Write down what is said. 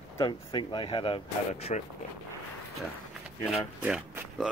Don't think they had a trip, but yeah, you know. Yeah.